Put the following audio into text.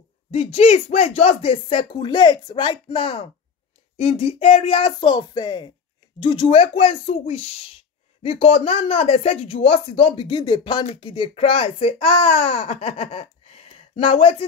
The gist wey just dey circulate right now in the areas of Juju Ekwensu wish. Because now they say Juju Austin don begin dey panic, dey cry, say, ah, now wetin.